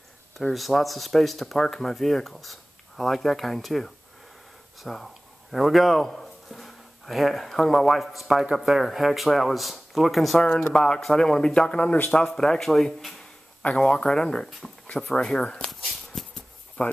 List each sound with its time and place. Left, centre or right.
0.4 s speech: centre; by 12.1 s left
12.3 s speech: centre
15.1 s a sound: centre
16.8 s speech: left